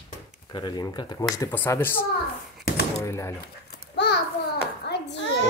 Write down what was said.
Каролінка, так може ти посадиш свою лялю? Папа, а где?